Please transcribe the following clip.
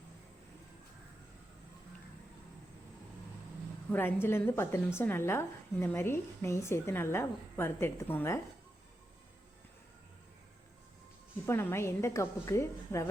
ஒரு 5லேருந்து 10 நிமிஷம் நல்லா இந்த மாதிரி நெய் சேர்த்து நல்லா வறுத்து எடுத்துக்கோங்க. இப்போ நம்ம எந்த கப்புக்கு ரவை